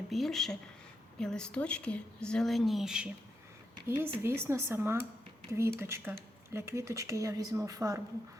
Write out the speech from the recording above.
Більше і листочки зеленіші. І, звісно, сама квіточка. Для квіточки я візьму фарбу.